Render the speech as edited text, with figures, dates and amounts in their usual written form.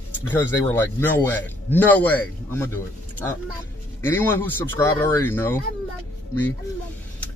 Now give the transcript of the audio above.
Because they were like, no way, no way. I'm gonna do it. Anyone who's subscribed already know me.